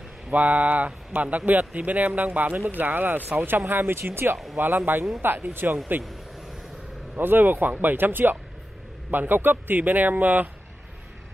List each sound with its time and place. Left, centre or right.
0.3 s speech: right
7.2 s speech: right